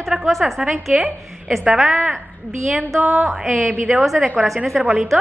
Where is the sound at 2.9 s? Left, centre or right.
Right.